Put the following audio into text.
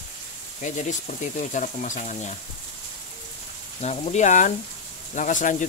Oke, jadi seperti itu cara pemasangannya. Nah, kemudian langkah selanjutnya.